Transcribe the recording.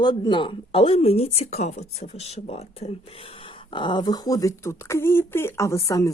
Складна, але мені цікаво це вишивати. Виходить тут квіти, а ви самі